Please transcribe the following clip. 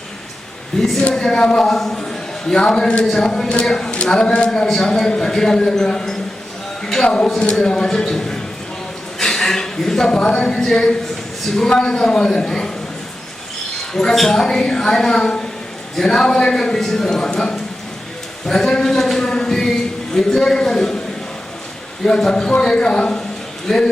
బీసీల జనాభా 52% నుంచి 46% తగ్గిన విధంగా ఇట్లా ఓసీల జనాభా అని చెప్పి చెప్పారు. ఇంత బాధ అనిపించే సిగ్గుమాలితనం వాళ్ళంటే, ఒకసారి ఆయన జనాభా లెక్కలు తీసిన తర్వాత ప్రజల నుంచి వచ్చినటువంటి వ్యతిరేకతని ఇక తట్టుకోలేక లేదు.